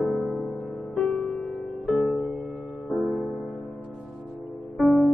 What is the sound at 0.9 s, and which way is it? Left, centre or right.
Music, centre.